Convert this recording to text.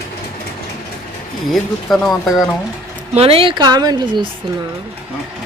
ఏం చూస్తున్నావు అంతగానో? మనయ్య కామెంట్లు చూస్తున్నా.